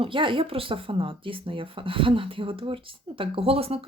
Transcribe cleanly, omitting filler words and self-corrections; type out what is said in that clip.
Я просто фанат, дійсно, я фанат його творчості. Ну, так, голосно.